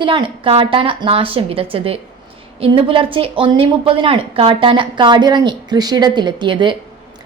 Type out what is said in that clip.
ാണ് കാട്ടാന നാശം വിതച്ചത്. ഇന്ന് പുലർച്ചെ 1:30-നാണ് കാട്ടാന കാടിറങ്ങി കൃഷിയിടത്തിലെത്തിയത്.